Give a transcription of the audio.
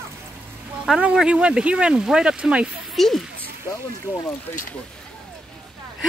I don't know where he went, but he ran right up to my feet. That one's going on Facebook.